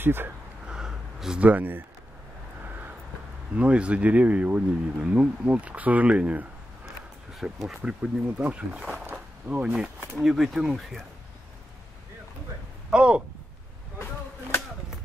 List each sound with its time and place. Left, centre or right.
0.0 s speech: right
0.7 s a sound: centre; by 1.9 s right
3.5 s speech: centre
7.4 s speech: centre
9.1 s a sound: centre
10.1 s speech: centre
12.9 s speech: centre